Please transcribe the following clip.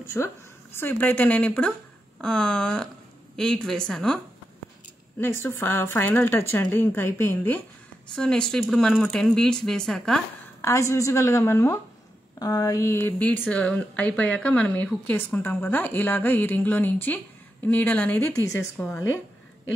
So ఇప్పుడైతే నేను ఇప్పుడు 8 వేసాను. Next final touch అండి, ఇంకా అయిపోయింది. సో నెక్స్ట్ ఇప్పుడు మనము 10 బీడ్స్ వేసాక యాజ్ యూజువల్గా మనము ఈ బీడ్స్ అయిపోయాక మనం ఈ హుక్ వేసుకుంటాం కదా, ఇలాగ ఈ రింగ్లో నుంచి నీడలు అనేది తీసేసుకోవాలి.